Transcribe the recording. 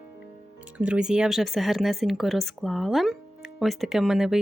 Друзі, я вже все гарнесенько розклала. Ось таке в мене вийшло.